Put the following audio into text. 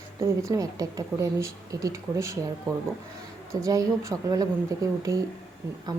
তো ভেবেছিলাম একটা একটা করে আমি এডিট করে শেয়ার করব। তো যাই হোক, সকালবেলা ঘুম থেকে উঠেই।